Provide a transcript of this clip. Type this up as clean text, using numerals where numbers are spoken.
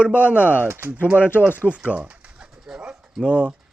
Urbana, pomarańczowa skówka. No.